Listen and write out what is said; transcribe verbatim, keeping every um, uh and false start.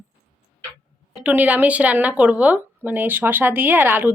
একটু নিরামিষ রান্না করব, মানে শশা দিয়ে আর আলু।